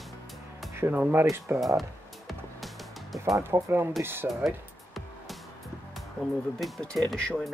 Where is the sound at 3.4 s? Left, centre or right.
Right.